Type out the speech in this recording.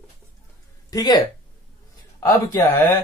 ठीक है। अब क्या है?